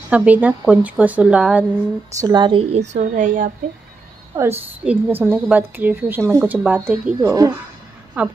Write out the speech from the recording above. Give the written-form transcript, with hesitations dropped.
अभी ना कुंज को सुला रही, सो रहा है यहाँ पे। और इनके सोने के बाद कृषि से मैं कुछ बातें की जो आप।